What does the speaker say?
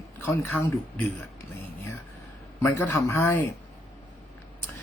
ค่อนข้างดุเดือดอะไรอย่างเงี้ย มันก็ทำให้